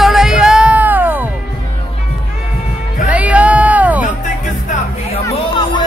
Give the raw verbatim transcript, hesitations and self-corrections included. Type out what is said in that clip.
레이요! 레이요! Nothing can stop me. I'm all the way.